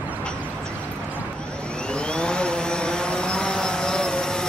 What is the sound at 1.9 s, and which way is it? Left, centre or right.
Vehicle, centre.